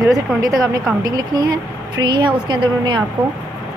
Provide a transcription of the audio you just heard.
0 से 20 तक आपने काउंटिंग लिखनी है। ट्री है, उसके अंदर उन्होंने आपको।